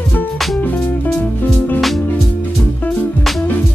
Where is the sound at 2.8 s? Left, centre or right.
Left.